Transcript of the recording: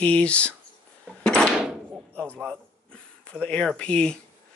Oh, that was loud. For the ARP.